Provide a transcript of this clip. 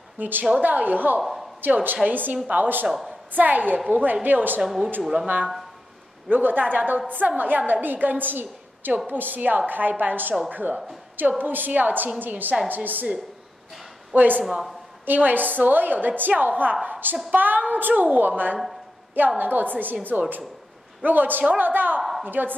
你求道以后就诚心保守，再也不会六神无主了吗？如果大家都这么样的立根器，就不需要开班授课，就不需要亲近善知识。为什么？因为所有的教化是帮助我们要能够自信做主。如果求了道，你就自。